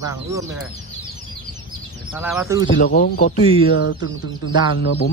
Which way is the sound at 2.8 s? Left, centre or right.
Left.